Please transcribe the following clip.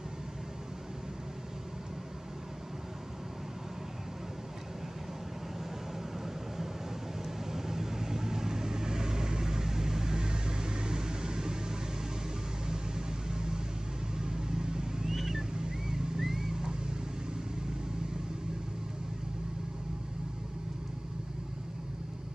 (no speech)